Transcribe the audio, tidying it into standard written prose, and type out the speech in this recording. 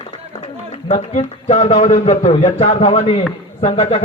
नक्कीच 4 धावा देऊन जातो. या 4 धावांनी संघाच्या.